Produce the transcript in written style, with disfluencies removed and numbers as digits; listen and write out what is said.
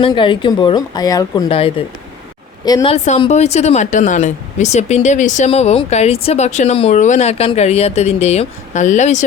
കഴിക്കുമ്പോഴും അയാൾക്കുണ്ടായത്. എന്നാൽ സംഭവിച്ചത് മറ്റൊന്നാണ്. വിശപ്പിന്റെ വിഷമവും കഴിച്ച ഭക്ഷണം മുഴുവനാക്കാൻ കഴിയാത്തതിന്റെയും നല്ല.